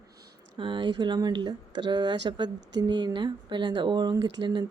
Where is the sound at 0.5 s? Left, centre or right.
Centre.